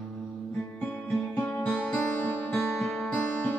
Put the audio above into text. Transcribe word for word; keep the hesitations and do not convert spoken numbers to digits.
(no speech)